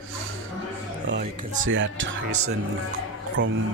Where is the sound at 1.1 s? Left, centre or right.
Right.